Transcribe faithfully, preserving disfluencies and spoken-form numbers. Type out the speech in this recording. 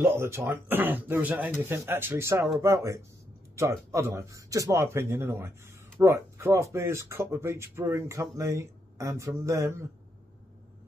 A lot of the time, there isn't anything actually sour about it. So, I don't know. Just my opinion anyway. Right, craft beers, Copper Beech Brewing Company, and from them,